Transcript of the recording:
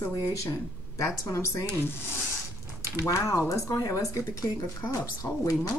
Reconciliation. That's what I'm saying. Wow. Let's go ahead. Let's get the King of Cups. Holy moly.